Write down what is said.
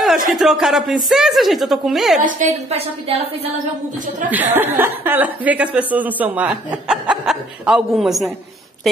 Eu acho que trocaram a princesa, gente. Eu tô com medo. Eu acho que a ida do pet shop dela fez ela ver o mundo de outra forma. Ela vê que as pessoas não são más. Algumas, né?